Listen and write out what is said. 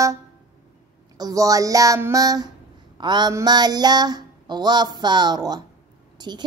ज़लम, अमल, गफ़ार, ठीक है।